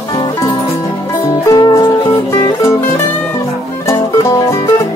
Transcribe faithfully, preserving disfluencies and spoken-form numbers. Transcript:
(no speech)